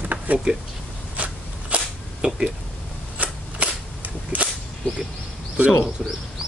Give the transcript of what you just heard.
オッケー。オッケー。オッケー。オッケー。とりあえずそれ。